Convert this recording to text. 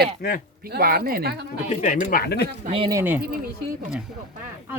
เนี่ย พริกหวานนี่นี่ พริกไหนมันหวานนะนี่ นี่นี่นี่ ที่ไม่มีชื่อของป้า